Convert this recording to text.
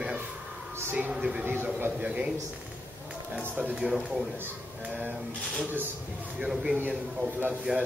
Have seen DVDs of Latvia games and studied your opponents. What is your opinion of Latvia?